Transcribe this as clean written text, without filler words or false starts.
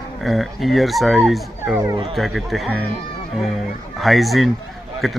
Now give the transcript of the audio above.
Year size और क्या कहते हैं हाइजीन कितना।